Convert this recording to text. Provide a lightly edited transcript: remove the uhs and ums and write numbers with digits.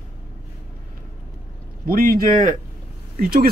물이 이제 이쪽에.